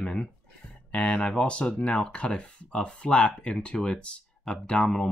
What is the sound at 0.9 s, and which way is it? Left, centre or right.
Speech, left.